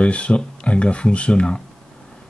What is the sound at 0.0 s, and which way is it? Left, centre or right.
Speech, left.